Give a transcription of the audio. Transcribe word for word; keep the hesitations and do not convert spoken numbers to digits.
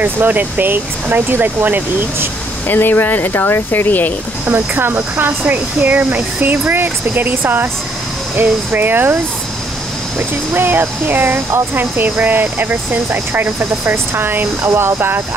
There's Loaded Bakes. I might do like one of each, and they run a dollar thirty-eight. I'm gonna come across right here. My favorite spaghetti sauce is Rao's, which is way up here. All-time favorite. Ever since I tried them for the first time a while back,